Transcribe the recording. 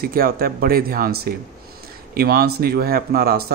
क्या होता है, बड़े ध्यान से। इवांस ने जो है अपना रास्ता।